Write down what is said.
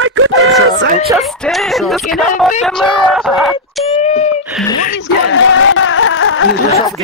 Goodness! I just did! Just come on, Laura! What is going on?